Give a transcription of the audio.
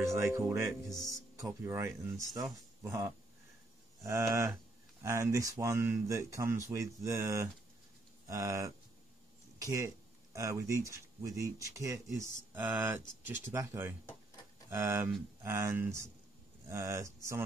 As they call it, because copyright and stuff. But and this one that comes with the kit, with each kit is just tobacco, and some.